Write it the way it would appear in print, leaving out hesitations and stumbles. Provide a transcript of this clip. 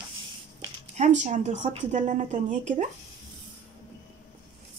همشي عند الخط ده اللي أنا تانية كده.